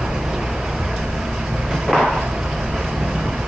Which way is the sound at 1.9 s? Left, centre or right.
Centre.